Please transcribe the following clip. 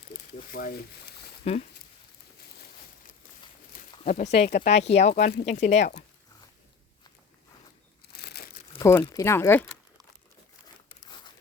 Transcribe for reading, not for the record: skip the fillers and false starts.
เก็บไฟ เอาไปใส่กระตาเขียวก่อนจังสิแล้ว โพนพี่น้องเอ้ย